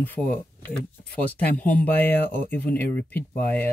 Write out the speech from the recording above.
For a first-time home buyer or even a repeat buyer.